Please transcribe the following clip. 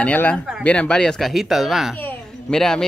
Daniela, vienen varias cajitas, va. Mira,